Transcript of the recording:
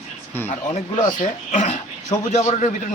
আর অনেকগুলো আছে সবুজ আবরণের ভিতরে।